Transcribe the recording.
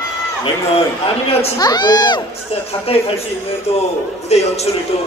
เล็กเลย 아니면 진짜 저희가 진짜 가까이 갈 수 있는 또 무대 연출을 또.